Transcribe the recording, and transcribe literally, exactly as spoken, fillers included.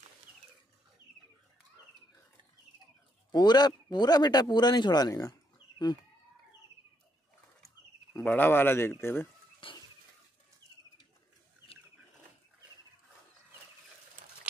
पूरा पूरा बेटा, पूरा नहीं छुड़ाने का। बड़ा वाला देखते हुए।